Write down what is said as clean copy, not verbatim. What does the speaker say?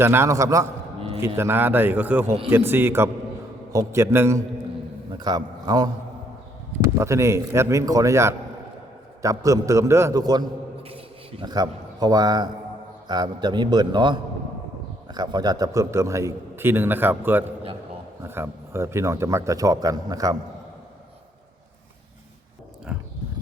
จารณาเนาะครับเนาะพิจารณาได้ก็คือ674กับ671นะครับเอา ตอนที่นี้แอดมินขออนุญาต จับเพิ่มเติมเด้อทุกคน นะครับ เพราะว่า มันจะมีเบิร์นเนาะ นะครับขออนุญาตจะเพิ่มเติมให้อีกที่หนึ่งนะครับ เพื่อ อยากพอ นะครับเพื่อพี่น้องจะมักจะชอบกันนะครับ